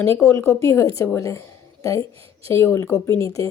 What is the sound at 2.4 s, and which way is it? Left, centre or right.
A woman's voice, centre.